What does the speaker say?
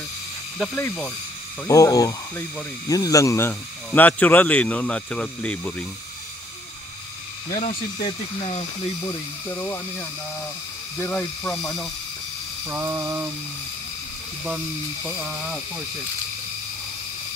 The flavor. So, yun lang yun, flavoring. Yun lang na. Natural eh, no? Natural flavoring. Merong synthetic na flavoring, pero ano yan, derived from ibang sources.